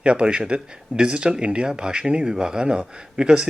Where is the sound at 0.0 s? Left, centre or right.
Right.